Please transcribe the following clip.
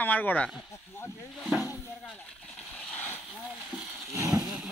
మాట కూడా.